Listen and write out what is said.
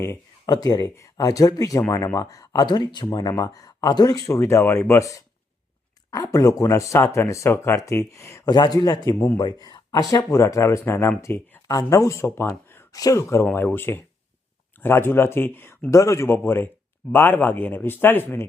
અત્યારે આ ઝડપી જમાનામાં, આધુનિક જમાનામાં આધુનિક સુવિધાવાળી બસ આપ લોકોના સાથ અને સહકારથી રાજુલાથી મુંબઈ આશાપુરા ટ્રાવેલ્સના નામથી આ નવું સોપાન શરૂ કરવામાં આવ્યું છે. રાજુલાથી દરરોજ બપોરે 12 વાગ્યે 45 મિનિટ.